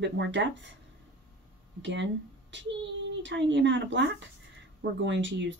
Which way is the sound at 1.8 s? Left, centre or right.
Right.